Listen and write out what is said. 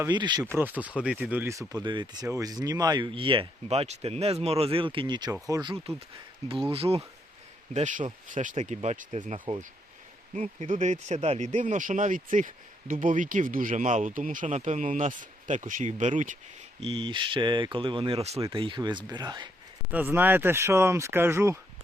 Вирішив просто сходити до лісу подивитися. Ось знімаю, є. Бачите, не з морозилки нічого. Ходжу тут, блужу, дещо все ж таки, бачите, знаходжу. Ну, іду дивитися далі. Дивно, що навіть цих дубовиків дуже мало, тому що, напевно, у нас також їх беруть і ще коли вони росли, та їх визбирали. Та знаєте, що вам скажу?